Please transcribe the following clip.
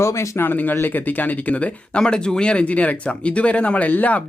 ഇൻഫർമേഷനാണ് നിങ്ങളിലേക്ക് എത്തിക്കാനിരിക്കുന്നത്. നമ്മുടെ junior engineer exam ഇതുവരെ നമ്മൾ എല്ലാ